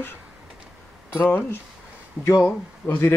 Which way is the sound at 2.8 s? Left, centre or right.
Left.